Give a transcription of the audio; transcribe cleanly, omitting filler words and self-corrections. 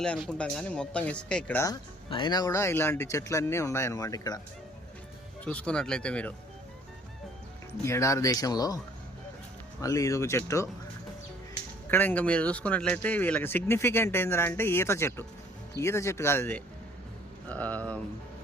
అనుకుంటాం కానీ మొత్తం ఇసుక ఇక్కడ. అయినా కూడా ఇలాంటి చెట్లన్నీ ఉన్నాయన్నమాట ఇక్కడ. చూసుకున్నట్లయితే మీరు ఎడారి దేశంలో మళ్ళీ ఇది ఒక చెట్టు. ఇక్కడ ఇంకా మీరు చూసుకున్నట్లయితే వీళ్ళకి సిగ్నిఫికెంట్ ఏంటంటే అంటే ఈత చెట్టు. ఈత చెట్టు కాదు ఇది.